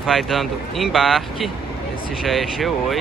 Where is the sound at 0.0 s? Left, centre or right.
Centre.